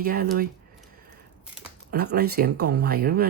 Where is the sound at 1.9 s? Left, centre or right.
Right.